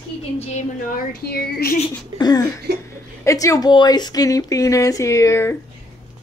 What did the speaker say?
Keegan J. Menard here. It's your boy Skinny Penis here.